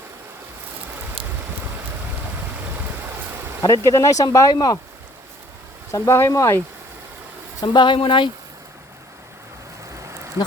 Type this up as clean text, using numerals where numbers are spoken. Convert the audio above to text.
Harid kita, Nay, saan bahay mo? Saan bahay mo ay? Saan bahay mo, Nay?